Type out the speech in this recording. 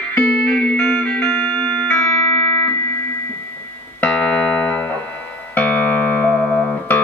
(no speech)